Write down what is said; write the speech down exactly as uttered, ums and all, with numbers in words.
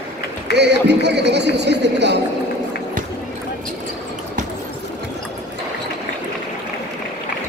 예, 예, 빈칸에 들어가시면 서시면 됩니다.